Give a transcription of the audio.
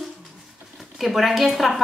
Que por aquí es transparente.